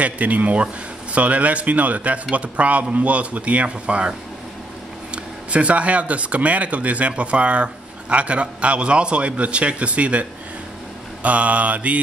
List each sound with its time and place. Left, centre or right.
0.0 s speech: right
5.1 s speech: right
11.2 s speech: right